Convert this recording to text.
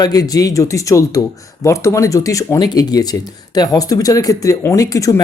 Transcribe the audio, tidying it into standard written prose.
আগে যেই জ্যোতিষ চলতো, বর্তমানে জ্যোতিষ অনেক এগিয়েছে। তাই হস্তবিচারের ক্ষেত্রে অনেক কিছু।